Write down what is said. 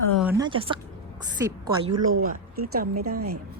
น่าจะสัก10กว่ายูโรอ่ะที่จำไม่ได้